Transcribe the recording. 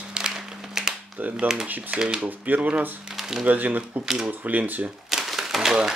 Данный чипсы я видел в первый раз в магазинах, купил их в ленте за